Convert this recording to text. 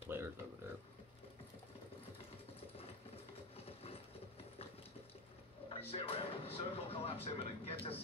Players over there. Sit rep. Circle collapse imminent. Get to